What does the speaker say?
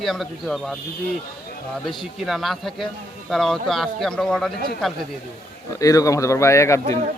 আমরা দিতে পারবো। আর যদি বেশি কিনা না থাকে তাহলে হয়তো আজকে আমরা অর্ডার নিচ্ছি, কালকে দিয়ে দেবো। এরকম হতে পারে বা এক আধ দিন।